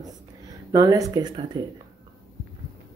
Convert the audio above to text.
Now let's get started.